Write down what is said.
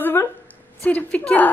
ചിരിപ്പിക്കല്ലേ.